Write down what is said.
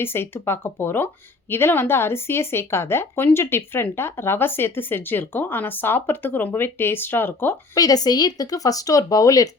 சேர்த்து பார்க்க போகிறோம். இதில் வந்து அரிசியே சேர்க்காத கொஞ்சம் டிஃப்ரெண்ட்டாக ரவை சேர்த்து செஞ்சுருக்கோம். ஆனால் சாப்பிட்றதுக்கு ரொம்பவே டேஸ்ட்டாக இருக்கும். இப்போ இதை செய்யறதுக்கு ஃபஸ்ட்டு ஒரு பவுல் எடுத்து.